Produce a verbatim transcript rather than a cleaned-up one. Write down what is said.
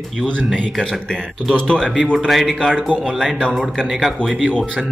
Use नहीं कर सकते हैं। तो दोस्तों अभी voter I D card को ऑनलाइन डाउनलोड करने का कोई भी ऑप्शन।